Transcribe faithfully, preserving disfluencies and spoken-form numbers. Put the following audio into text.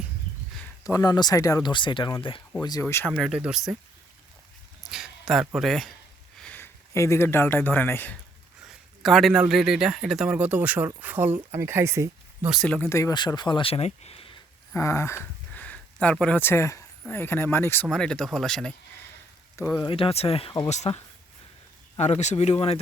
তো অন্যান্য সাইডে আরও ধরছে এটার মধ্যে, ওই যে ওই সামনে ওইটাই ধরছে। তারপরে এইদিকের ডালটাই ধরে নাই। কার্ডিনাল রেড এটা, এটাতে আমার গত বছর ফল আমি খাইছি, ধরছিল, কিন্তু এই বছর ফল আসে নাই। তারপরে হচ্ছে এখানে মানিক সুমান, এটাতে ফল আসে নাই। তো এটা হচ্ছে অবস্থা। আরও কিছু ভিডিও বানাইতে।